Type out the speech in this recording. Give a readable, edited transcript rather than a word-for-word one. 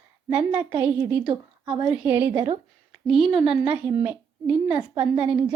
ನನ್ನ ಕೈ ಹಿಡಿದು ಅವರು ಹೇಳಿದರು, "ನೀನು ನನ್ನ ಹೆಮ್ಮೆ. ನಿನ್ನ ಸ್ಪಂದನೆ ನಿಜ.